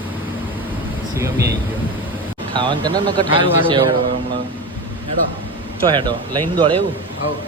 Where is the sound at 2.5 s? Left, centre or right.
Centre.